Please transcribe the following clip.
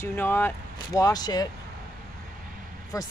Do not wash it for